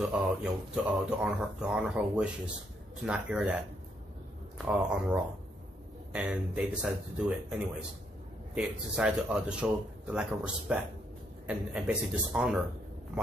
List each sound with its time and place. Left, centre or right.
0.0 s speech: centre
4.6 s speech: centre